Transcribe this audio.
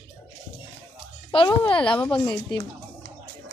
Paano mo malalaman pag native?